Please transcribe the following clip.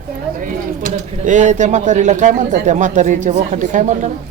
ए, त्या म्हातारीला काय म्हणतात? त्या म्हातारीच्या बोखाटी काय म्हणलं?